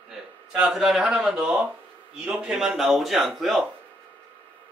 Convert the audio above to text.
네. 자, 그 다음에 하나만 더. 이렇게만 나오지 않고요.